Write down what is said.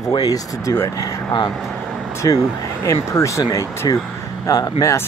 Ways to do it, to impersonate, to mask.